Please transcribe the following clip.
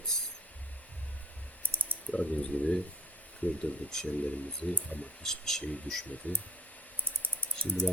Gördüğünüz gibi kırdırdık shell'lerimizi ama hiçbir şey düşmedi. Şimdi ben